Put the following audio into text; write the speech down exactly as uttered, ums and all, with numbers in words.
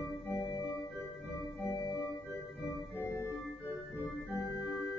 (no speech)